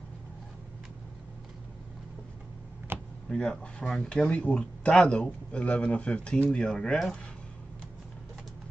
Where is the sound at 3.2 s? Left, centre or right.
Centre.